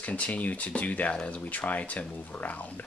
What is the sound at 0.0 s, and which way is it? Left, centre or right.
Speech, left.